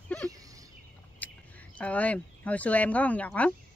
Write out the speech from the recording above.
Trời ơi, hồi xưa em có con nhỏ.